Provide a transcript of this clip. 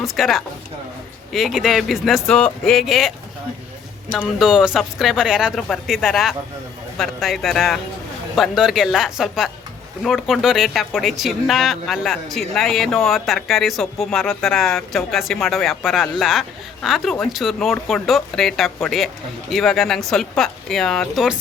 ನಮಸ್ಕಾರ. ಹೇಗಿದೆ ಬಿಸ್ನೆಸ್ಸು? ಹೇಗೆ ನಮ್ಮದು ಸಬ್ಸ್ಕ್ರೈಬರ್ ಯಾರಾದರೂ ಬರ್ತಿದ್ದಾರಾ? ಬರ್ತಾ ಇದ್ದಾರಾ? ಬಂದವ್ರಿಗೆಲ್ಲ ಸ್ವಲ್ಪ ನೋಡಿಕೊಂಡು ರೇಟ್ ಹಾಕ್ಕೊಡಿ. ಚಿನ್ನ ಅಲ್ಲ, ಚಿನ್ನ ಏನು ತರಕಾರಿ ಸೊಪ್ಪು ಮಾರೋ ಥರ ಚೌಕಾಸಿ ಮಾಡೋ ವ್ಯಾಪಾರ ಅಲ್ಲ. ಆದರೂ ಒಂಚೂರು ನೋಡಿಕೊಂಡು ರೇಟ್ ಹಾಕ್ಕೊಡಿ. ಇವಾಗ ನಂಗೆ ಸ್ವಲ್ಪ ತೋರಿಸಿ.